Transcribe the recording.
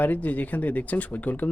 বাড়িতে যেখান থেকে দেখছেন সবাইকে welcome.